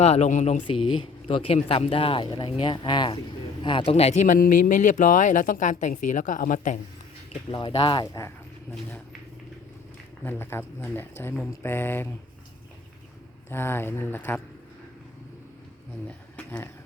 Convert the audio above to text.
ก็ลงสีตัวเข้มซ้ำได้อะไรเงี้ย ตรงไหนที่มันมีไม่เรียบร้อยเราต้องการแต่งสีแล้วก็เอามาแต่งเก็บรอยได้ นั่นนะ นั่นแหละครับนั่นแหละใช้มุมแปรง ได้นั่นแหละครับ นั่นแหละ